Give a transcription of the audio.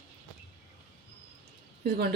ఇదిగోండి.